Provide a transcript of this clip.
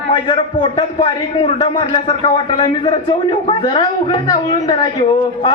माझ्या जरा पोटात बारीक मुरडा मारल्यासारखा वाटायला, मी जरा जाऊन येऊ का? जरा उघड आवळून धरा की हो.